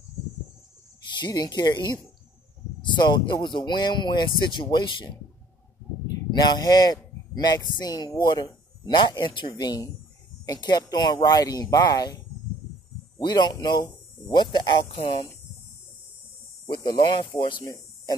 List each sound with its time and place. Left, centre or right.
1.1 s speech: left
6.3 s a man's voice: left
9.6 s speech: left
13.2 s speech: left
14.3 s speech: left
16.6 s speech: left
17.4 s speech: left